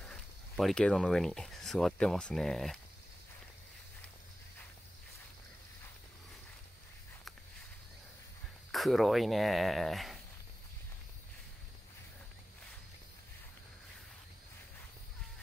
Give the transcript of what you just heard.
バリケードの上に座ってますね。黒いね。